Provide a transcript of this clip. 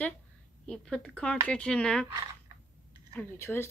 You put the cartridge in there, and you twist.